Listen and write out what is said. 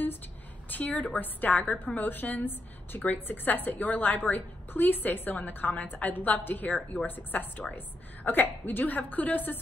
Tiered or staggered promotions to great success at your library, please say so in the comments. I'd love to hear your success stories. Okay, we do have kudos this